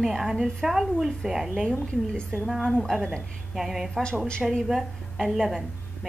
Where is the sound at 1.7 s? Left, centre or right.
Centre.